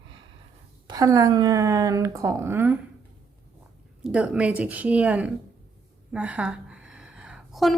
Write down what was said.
พลังงานของ The Magician นะคะ คน